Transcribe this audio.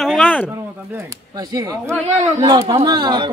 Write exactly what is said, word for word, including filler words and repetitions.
A jugar. Pues sí. Los vamos a